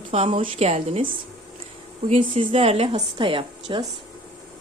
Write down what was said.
Mutfağıma hoş geldiniz. Bugün sizlerle hasıta yapacağız.